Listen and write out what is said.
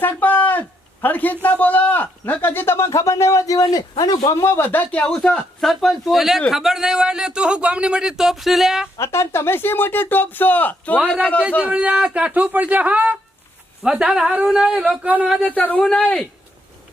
સરપંચ, હરખી રીતના બોલો, નકર હજી તમને ખબર નહીં હોય જીવનની. અને ગામમાં બધા કેવું છે, સરપંચ ચોર છે. એટલે ખબર નહીં હોય એટલે તું હું ગામની મોટી તોપ છે લે? અત્યારે તમે શી મોટી ટોપ છો? ચોરી કરો વાર રાખજે છો. જીવણિયા, કાઠું પડશે હા. વધારે હારું નહીં, લોકોનું આજે ચરવું નહીં.